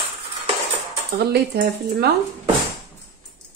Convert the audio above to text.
غليتها في الماء.